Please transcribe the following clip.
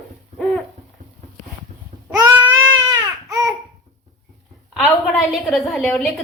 अवघड आहे लेकरं झाल्यावर. लेकर.